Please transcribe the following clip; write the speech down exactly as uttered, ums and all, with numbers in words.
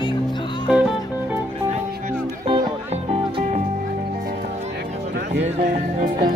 Te quedan.